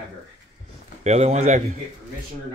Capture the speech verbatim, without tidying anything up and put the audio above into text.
The other ones that You get permission or